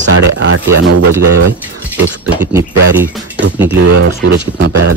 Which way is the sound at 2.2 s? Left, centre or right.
Centre.